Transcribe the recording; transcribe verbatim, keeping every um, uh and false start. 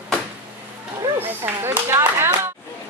Nice, Emma. Good job, Emma.